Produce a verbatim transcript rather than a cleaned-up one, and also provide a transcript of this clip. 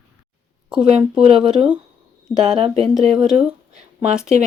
ಕುವೆಂಪುರವರು, ದ ರಾ ಬೇಂದ್ರೆಯವರು, ಮಾಸ್ತಿ.